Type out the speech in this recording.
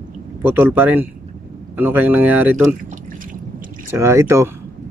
Putol pa rin. Ano kayang nangyari doon? Tsaka ito.